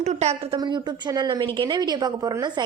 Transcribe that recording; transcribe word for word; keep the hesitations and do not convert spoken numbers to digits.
To tractor Tamil YouTube channel. நம்ம இன்றைக்கி என்ன வீடியோ பார்க்க போகிறோம்னா,